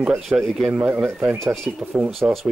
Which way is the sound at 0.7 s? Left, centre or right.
Right.